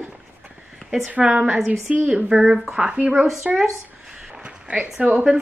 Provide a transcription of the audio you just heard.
It's from, as you see, Verve Coffee Roasters. All right, so it opens